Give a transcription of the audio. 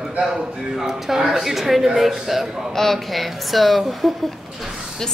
Tell them what you're trying to make, though. Okay, so this